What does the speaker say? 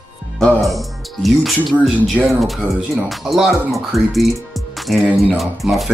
YouTubers in general, because, you know, a lot of them are creepy. And, you know, my